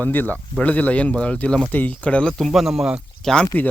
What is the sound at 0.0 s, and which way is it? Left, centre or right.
Speech, left.